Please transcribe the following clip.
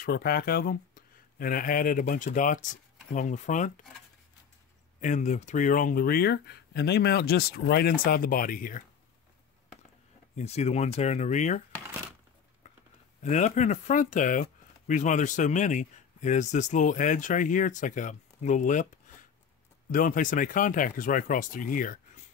For a pack of them, and I added a bunch of dots along the front and the three along the rear, and they mount just right inside the body here. You can see the ones there in the rear. And then up here in the front, though, the reason why there's so many is this little edge right here. It's like a little lip. The only place they make contact is right across through here.